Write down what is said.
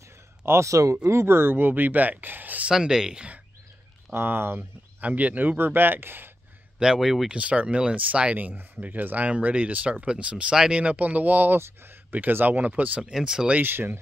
Also, Uber will be back Sunday. I'm getting Uber back. That way we can start milling siding, because I am ready to start putting some siding up on the walls, because I want to put some insulation.